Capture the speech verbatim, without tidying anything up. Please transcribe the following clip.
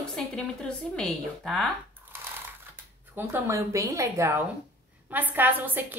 Centímetros e meio, tá? Ficou um tamanho bem legal. Mas caso você queira